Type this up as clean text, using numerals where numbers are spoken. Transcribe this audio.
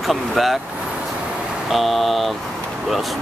Coming back. What else?